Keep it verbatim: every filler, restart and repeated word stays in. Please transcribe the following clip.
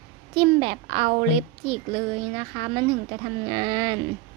จิ้มแบบเอาเล็บจิกเลยนะคะ มันถึงจะทำงาน